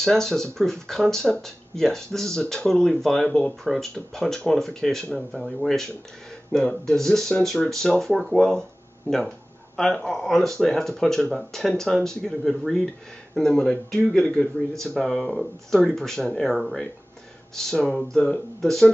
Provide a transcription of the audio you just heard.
Success as a proof of concept? Yes, this is a totally viable approach to punch quantification and evaluation. Now, does this sensor itself work well? No. I honestly have to punch it about 10 times to get a good read, and then when I do get a good read, it's about 30% error rate. So the sensor